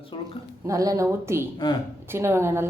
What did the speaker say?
சொல்லுங்க. நல்லெண்ணெய் ஊற்றி சின்ன வெங்காயம் நல்லா.